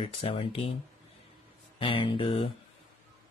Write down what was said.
17 and.